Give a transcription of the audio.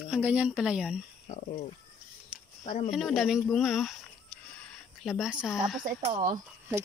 Ang ganyan pala yon. Oo. Para mabuo. Ano, daming bunga oh. Kalabasa. Tapos ito, oh.